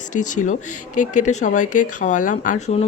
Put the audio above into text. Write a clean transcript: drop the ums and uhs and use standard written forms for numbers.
ছিল। কেক কেটে সবাইকে খাওয়ালাম। আর সোনু।